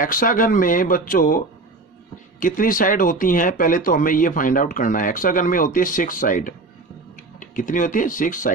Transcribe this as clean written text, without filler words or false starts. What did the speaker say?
Hexagon में बच्चों कितनी साइड होती हैं, पहले तो हमें ये फाइंड आउट करना है। हेक्सागन में होती है 6 साइड। कितनी होती है? 6 साइड।